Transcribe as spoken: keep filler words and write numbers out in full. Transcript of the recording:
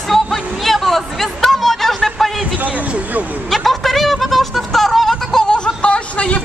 Всего бы не было. Звезда молодежной политики. Неповторимо, потому что второго такого уже точно не